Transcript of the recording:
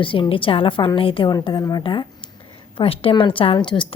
చూసేయండి, చాలా ఫన్ అయితే ఉంటుంది అనమాట. ఫస్ట్ టైం మన ఛానల్ చూస్తే.